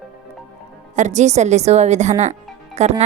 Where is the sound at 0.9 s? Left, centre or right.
Right.